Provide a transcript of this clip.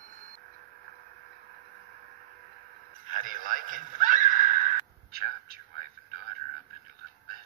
How do you like it? Chopped your wife and daughter up into little bits.